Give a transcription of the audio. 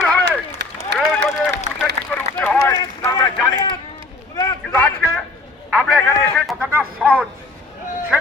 হবে। প্রয়োজনে ফুটে কি করে উঠতে হয় তা আমরা জানি, কিন্তু আজকে আমরা এখানে এসে কথাটা সহজ।